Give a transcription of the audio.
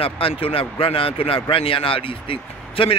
have auntie, unu have grandaunt, unu have granny and all these things. So mi